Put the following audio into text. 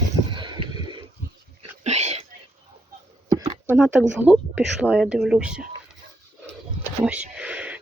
Ой. Вона так вглуб пішла, я дивлюся. Ось.